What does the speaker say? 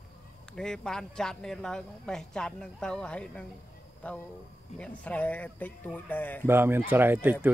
នេះបានចាត់នេះឡើងបេះច័ន្ទនឹងទៅហើយនឹងទៅមានស្រែតិចតួចដែរ បាទមានស្រែតិចតួច។